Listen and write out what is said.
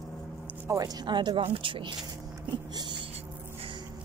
Oh wait, I'm at the wrong tree.